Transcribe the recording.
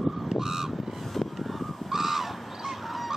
(no speech)